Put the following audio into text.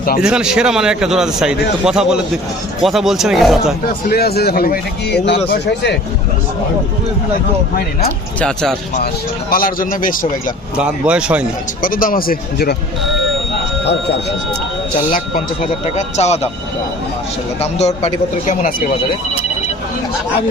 এখানে সেরা মানে একটা জোড়া আছে সাইড, একটু কথা বলে, কথা বলছে নাকি চাচা? এটা কি দাঁত বয়স হয়েছে? হয়নি না? চাচার। পালার জন্য বেশ হবে এগুলা। দাঁত বয়স হয়নি। কত দাম আছে জোড়া? 4,50,000 টাকা চাওয়া দাম। মাশাআল্লাহ। দাম দর পাটিপত্র কেমন আজকের বাজারে?